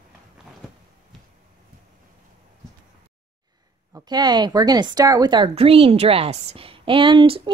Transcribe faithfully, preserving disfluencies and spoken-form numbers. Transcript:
Okay, we're gonna start with our green dress. And, you